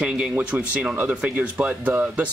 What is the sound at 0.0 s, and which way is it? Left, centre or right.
Speech, centre.